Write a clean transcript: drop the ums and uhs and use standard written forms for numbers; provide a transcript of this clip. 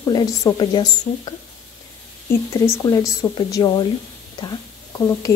Colher de sopa de açúcar e 3 colheres de sopa de óleo, tá? Coloquei.